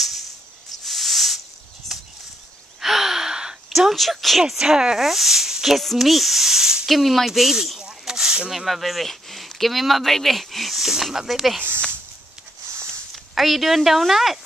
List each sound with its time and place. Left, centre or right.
0.8 s a sound: centre
2.8 s gasp: centre
4.0 s speech: centre
4.4 s speech: centre
5.9 s a sound: centre
6.9 s speech: centre
7.8 s a sound: centre
8.5 s speech: centre
13.1 s speech: centre